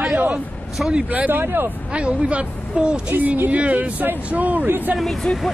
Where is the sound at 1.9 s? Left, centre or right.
Right.